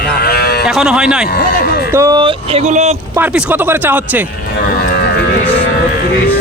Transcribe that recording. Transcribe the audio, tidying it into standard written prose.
এখনো হয় নাই। তো এগুলো পার পিস কত করে চা হচ্ছে?